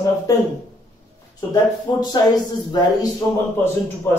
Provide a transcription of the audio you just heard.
Have 10. So that foot size is varies from one person to person.